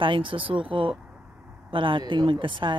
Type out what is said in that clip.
Tayong susuko. Parating magdasal.